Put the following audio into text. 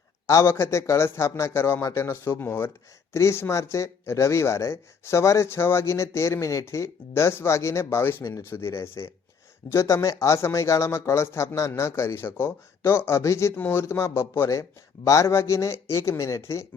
આ વખતે કળશ સ્થાપના કરવા માટેનો શુભ મુહૂર્ત 30 માર્ચે રવિવારે સવારે 6 વાગીને 13 મિનિટથી 10 વાગીને 22 મિનિટ સુધી રહેશે. જો તમે આ સમયગાળામાં કળશ સ્થાપના ન કરી શકો તો અભિજીત મુહૂર્તમાં બપોરે 12 વાગીને 1 મિનિટથી